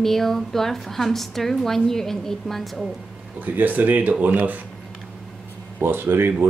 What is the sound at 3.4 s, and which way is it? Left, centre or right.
Speech, right.